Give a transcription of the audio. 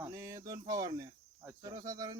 आणि दोन फवारण्या. सर्वसाधारण.